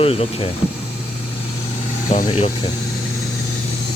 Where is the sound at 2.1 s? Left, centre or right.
Left.